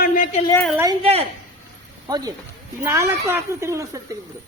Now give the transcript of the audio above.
Make line there. ಹೋಗಿ ಈ ನಾಲ್ಕು ಆಕೃತಿಗಳನ್ನ ಸರಿ ತೆಗೆದ್ಬಿಡು.